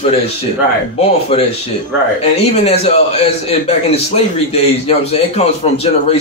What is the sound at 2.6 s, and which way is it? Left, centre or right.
A man's voice, centre.